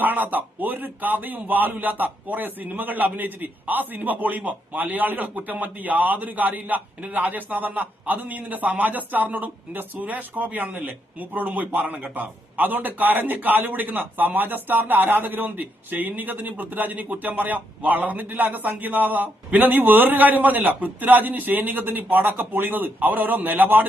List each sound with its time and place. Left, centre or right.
0.0 s a man's voice: right